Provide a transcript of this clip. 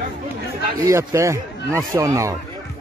E até nacional.